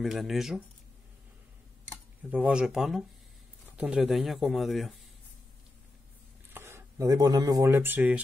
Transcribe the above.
Μηδενίζω και το βάζω επάνω, 139,2. Δηλαδή μπορεί να μην βολέψει.